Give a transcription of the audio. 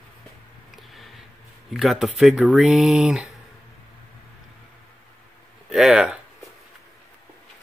You got the figurine. Yeah.